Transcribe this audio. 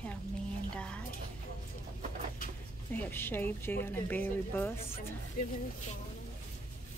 Have men dye. They have shave gel and berry bust.